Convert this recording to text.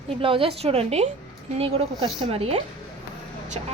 ఈ బ్లౌజెస్ చూడండి, అన్నీ కూడా ఒక కస్టమరే.